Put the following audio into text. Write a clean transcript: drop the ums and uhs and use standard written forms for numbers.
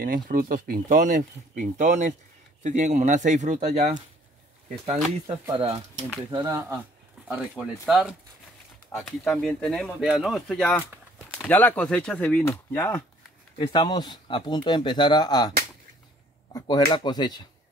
Tienen frutos pintones, pintones. Este tiene como unas 6 frutas ya que están listas para empezar a recolectar. Aquí también tenemos, vean, no, esto ya la cosecha se vino. Ya estamos a punto de empezar a coger la cosecha.